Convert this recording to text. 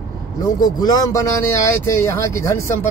लोगों को गुलाम बनाने आए थे, यहाँ की धन संपदा।